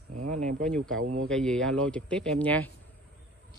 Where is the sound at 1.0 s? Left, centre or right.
Right.